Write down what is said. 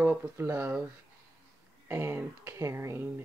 Grow up with love and caring.